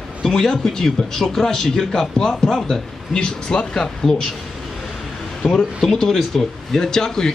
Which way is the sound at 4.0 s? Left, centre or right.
Centre.